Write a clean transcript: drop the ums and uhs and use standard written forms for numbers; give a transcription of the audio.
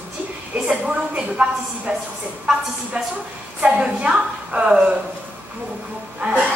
outils. Et cette volonté de participation, cette participation, ça devient pour un